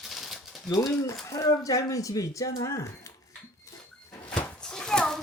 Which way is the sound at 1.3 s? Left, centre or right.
Left.